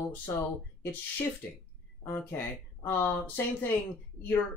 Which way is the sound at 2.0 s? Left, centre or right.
Left.